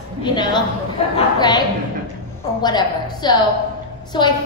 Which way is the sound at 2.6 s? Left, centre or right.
Centre.